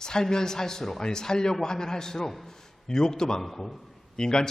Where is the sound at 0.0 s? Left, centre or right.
Centre.